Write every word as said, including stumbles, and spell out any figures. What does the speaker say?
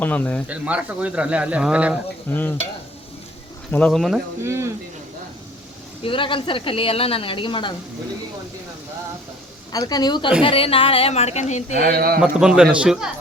ನಾನು. ಎಲ್ಲಿ ಮಹಾರಾಷ್ಟ್ರಕ್ಕೆ ಹೋಗಿದ್ರ ಅಲ್ಲೇ ಅಲ್ಲೇ? ಹಾಂ, ಹ್ಞೂ, ಮಲ ಸುಮ್ಮನೆ. ಹ್ಮ್, ಇವ್ರ ಕಲ್ಸರ ಕಲಿ ಎಲ್ಲ ನನಗೆ ಅಡಿಗೆ ಮಾಡೋದು. ಅದಕ್ಕೆ ನೀವು ಕಲ್ಕರಿ, ನಾಳೆ ಮಾಡ್ಕೊಂಡ್ ಹಿಂತಿ. ಮತ್ತೆ ಬಂದ್ಲೆ ನಶು.